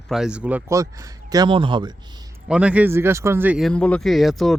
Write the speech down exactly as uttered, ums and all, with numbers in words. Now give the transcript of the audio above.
প্রাইসগুলো কেমন হবে। অনেকেই জিজ্ঞাসা করেন যে এন ব্লকে এত।